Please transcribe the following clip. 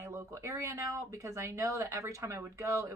local area now, because I know that every time I would go, it